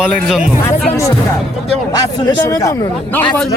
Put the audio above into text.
জন্য। 4500 টাকা।